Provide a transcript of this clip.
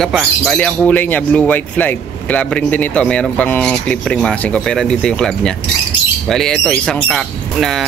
Pa. Bali ang kulay niya blue white flight. Club ring din ito, meron pang clip ring mga singko, pero dito yung club niya. Bali ito isang cock na.